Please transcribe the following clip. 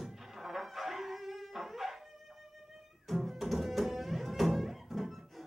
(no speech)